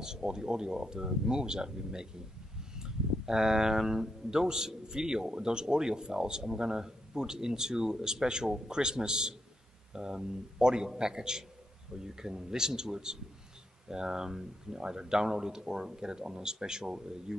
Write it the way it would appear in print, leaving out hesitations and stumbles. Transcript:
Or the audio of the movies I've been making. And those audio files I'm gonna put into a special Christmas audio package, so you can listen to it. You can either download it or get it on a special.